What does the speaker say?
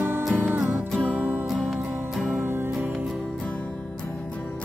Of joy.